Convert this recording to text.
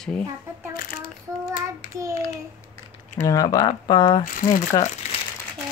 Sih. Dapat yang palsu lagi. Ya nggak apa-apa. Nih buka.